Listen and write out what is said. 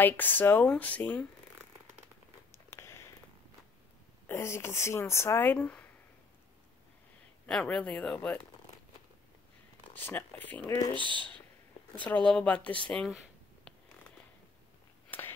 Like so, see? As you can see inside. Not really though, but snap my fingers. That's what I love about this thing.